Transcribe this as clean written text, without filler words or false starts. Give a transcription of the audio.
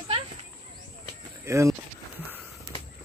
Yan.